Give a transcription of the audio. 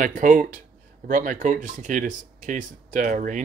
My coat. I brought my coat just in case it rains.